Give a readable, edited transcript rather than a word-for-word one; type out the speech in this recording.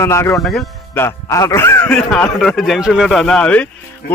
ആഗ്രഹം ഉണ്ടെങ്കിൽ ആലട്ടോട് ജംഗ്ഷനിലോട്ട് വന്നാൽ മതി.